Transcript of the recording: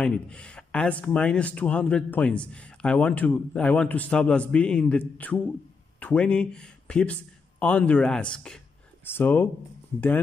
It. Ask minus 200 points. I want to stop loss be in the 220 pips under ask. So then.